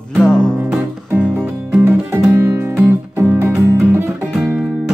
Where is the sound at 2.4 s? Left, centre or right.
Right.